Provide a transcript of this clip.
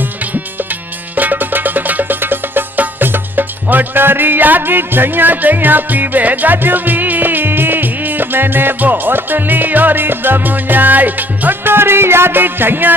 ओटरिया की छैया छैया पीवे गजबी, मैंने बहुत ली और समझाई। ओटरिया की छैया।